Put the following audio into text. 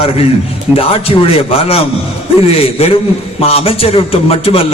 இந்த ஆட்சியுடைய பலம் இது வெறும் அமைச்சர்கள் மட்டுமல்ல.